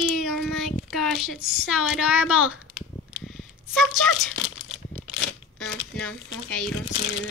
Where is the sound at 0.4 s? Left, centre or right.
Centre.